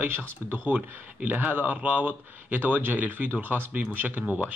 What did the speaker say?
أي شخص بالدخول إلى هذا الرابط يتوجه إلى الفيديو الخاص به بشكل مباشر.